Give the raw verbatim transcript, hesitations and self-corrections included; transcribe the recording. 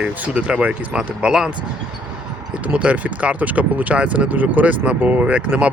Всюди треба якийсь мати баланс. І тому та R F I D-карточка виходить не дуже корисна, бо як нема.